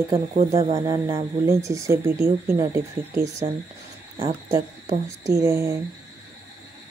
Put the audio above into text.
Icon को दबाना ना भूलें, जिससे वीडियो की नोटिफिकेशन आप तक पहुंचती रहे।